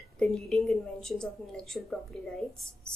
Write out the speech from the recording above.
The leading conventions of intellectual property rights.